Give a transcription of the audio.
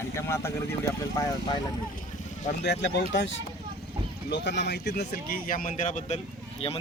आणि त्यामुळे आता गर्दी एवढी आपल्याला पाहायला मिळते. परंतु यातल्या बहुतांश लोकांना माहितीच नसेल की या मंदिराबद्दल, या.